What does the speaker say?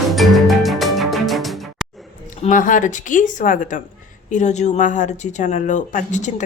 మహారుచికి స్వాగతం. ఈరోజు మహారుచి ఛానల్లో పచ్చి.